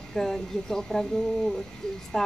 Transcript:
Je to opravdu stále.